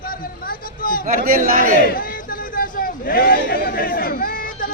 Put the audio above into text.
వర్ధిల్లాలి.